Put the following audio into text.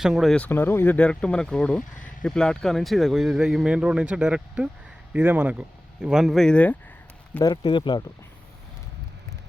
కూడా చేసుకున్నారు. ఇది డైరెక్ట్ మనకు రోడ్డు. ఈ ప్లాట్ కా నుంచి ఈ మెయిన్ రోడ్ నుంచి డైరెక్ట్ ఇదే మనకు వన్ వే, ఇదే డైరెక్ట్ ఇదే ప్లాట్.